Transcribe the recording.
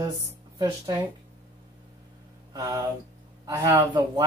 This fish tank. I have the